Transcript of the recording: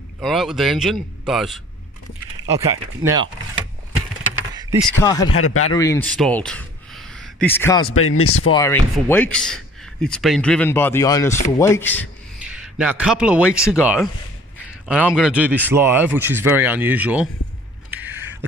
All right, with the engine, those. Okay, now, this car had had a battery installed. This car's been misfiring for weeks. It's been driven by the owners for weeks. Now, a couple of weeks ago, and I'm going to do this live, which is very unusual. A